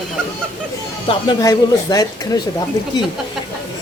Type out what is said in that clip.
তো আপনার ভাই বললো জায়েদ খানের সাথে, আপনি কি?